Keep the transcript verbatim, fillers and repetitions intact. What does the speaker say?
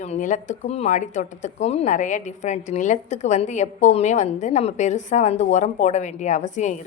நிலத்துக்கும் மாடி தோட்டத்துக்கும் நிறைய டிஃப்ரெண்ட். நிலத்துக்கு வந்து எப்போவுமே வந்து நம்ம பெருசாக வந்து உரம் போட வேண்டிய அவசியம்.